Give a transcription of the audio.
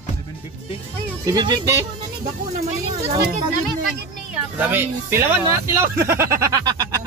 750. 750? Dako naman niya. Lami pagid niya. Lami. Tilawan na, tilawan.